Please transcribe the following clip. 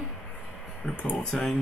Reporting.